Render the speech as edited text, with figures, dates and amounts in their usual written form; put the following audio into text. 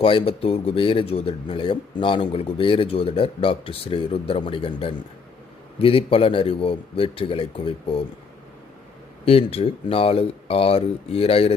கோயம்புத்தூர் குபேர ஜோதிட நிலையம். நான் உங்கள் குபேர ஜோதிடர் டாக்டர் ஸ்ரீ ருத்ரமணிகண்டன். விதிப்பலன் அறிவோம், வெற்றிகளை குவிப்போம். இன்று 4/6/2025.